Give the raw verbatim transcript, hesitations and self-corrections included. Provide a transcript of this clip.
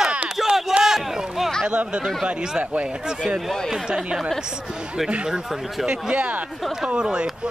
Good job, Lad! I love that they're buddies that way. It's good, good dynamics. They can learn from each other. Yeah, totally.